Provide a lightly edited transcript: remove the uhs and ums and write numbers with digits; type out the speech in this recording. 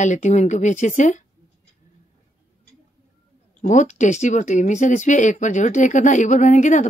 लेती हूँ इनको भी अच्छे से। बहुत टेस्टी, बहुत यम्मी सा रेसिपी है, एक बार जरूर ट्राई करना। एक बार बनाएंगे ना तो।